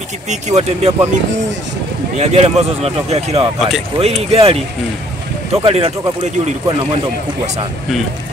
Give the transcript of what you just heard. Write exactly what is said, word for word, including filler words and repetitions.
Pikipiki, watembea kwa miguu, ni ajali ambazo zinatokea kila wakati. Okay. Kwa hili gari mm. toka linatoka kule juu lilikuwa na mwendo mkubwa sana. Mm.